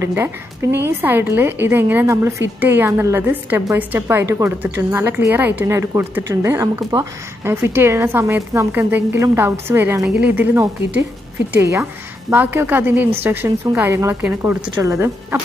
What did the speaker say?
പിന്നെ ഈ സൈഡിൽ ഇതെങ്ങനെ നമ്മൾ ഫിറ്റ് ചെയ്യാന്നുള്ളത് സ്റ്റെപ്പ് ബൈ സ്റ്റെപ്പായിട്ട് കൊടുത്തിട്ടുണ്ട്. നല്ല ക്ലിയർ ആയിട്ട് തന്നെ അവർ കൊടുത്തിട്ടുണ്ട്. നമുക്കിപ്പോൾ ഫിറ്റ് ചെയ്യുന്ന സമയത്ത് നമുക്ക് എന്തെങ്കിലും ഡൗട്ട്സ് വരികയാണെങ്കിൽ ഇതിൽ നോക്കിയിട്ട് ഫിറ്റ് ചെയ്യാം. ബാക്കിയൊക്കെ അതിന്റെ ഇൻസ്ട്രക്ഷൻസും കാര്യങ്ങളൊക്കെയാണ് കൊടുത്തിട്ടുള്ളത്. അപ്പോൾ